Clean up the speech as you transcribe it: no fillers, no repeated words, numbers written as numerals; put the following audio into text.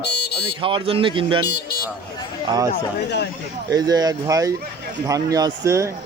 আপনি খাওয়ার জন্য কিনবেন? আচ্ছা, এই যে এক ভাই ধান নিয়ে আসছে।